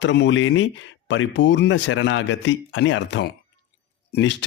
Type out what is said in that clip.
లేని పరిపూర్ణ శరణాగతి అని అర్థం.